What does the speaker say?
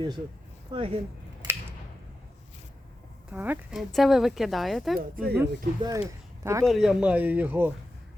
Ріжу пагін. Так. Це ви викидаєте. Да, це я викидаю. Так. Тепер я маю його.